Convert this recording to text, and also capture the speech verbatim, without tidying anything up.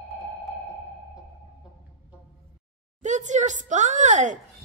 That's your spot.